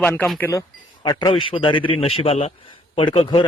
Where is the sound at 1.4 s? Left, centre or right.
Left.